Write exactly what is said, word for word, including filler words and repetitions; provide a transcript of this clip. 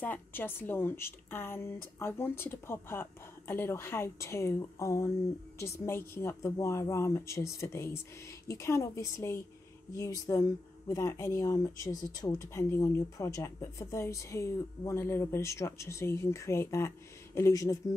That just launched, and I wanted to pop up a little how-to on just making up the wire armatures for these. You can obviously use them without any armatures at all, depending on your project, but for those who want a little bit of structure so you can create that illusion of